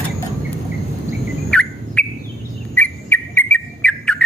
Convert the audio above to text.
(no speech)